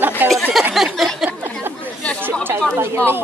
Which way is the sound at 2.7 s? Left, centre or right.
Right.